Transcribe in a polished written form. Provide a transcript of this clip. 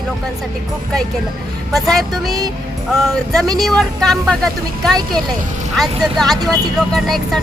लोकांसाठी खूप काही केलं, पण साहेब तुम्ही जमिनीवर काम बघा, तुम्ही काय केलंय. आज आदिवासी लोकांना एक.